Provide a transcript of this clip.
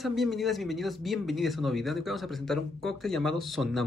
Bienvenidas, bienvenidos, bienvenidas a un nuevo video en el que vamos a presentar un cóctel llamado.